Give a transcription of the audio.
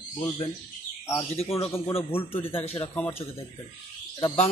বলবেন। আর যদি কোনো রকম কোনো ভুল ত্রুটি থাকে সেটা ক্ষমার চোখে দেখবেন। এটা।